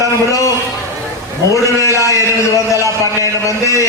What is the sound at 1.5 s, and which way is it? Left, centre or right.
A man's voice, left.